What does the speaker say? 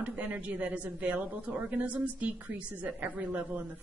Of energy that is available to organisms decreases at every level in the